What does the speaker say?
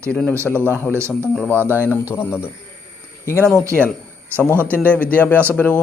തിരുനബി സല്ലല്ലാഹു അലൈഹി വസല്ലം തങ്ങൾ വാതായനം തുറന്നത്. ഇങ്ങനെ നോക്കിയാൽ സമൂഹത്തിന്റെ വിദ്യാഭ്യാസപരവും